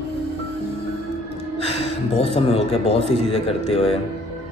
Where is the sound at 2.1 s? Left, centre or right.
Left.